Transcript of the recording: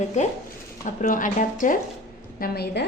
இருக்குது. அப்புறம் அடாப்டர். நம்ம இதை